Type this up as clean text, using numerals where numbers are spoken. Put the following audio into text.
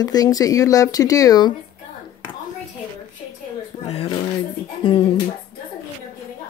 Things that you love to do. How do I?